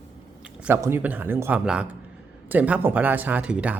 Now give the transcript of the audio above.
สำหรับคนที่มีปัญหาเรื่องความรัก จะเห็นภาพของพระราชาถือดาบ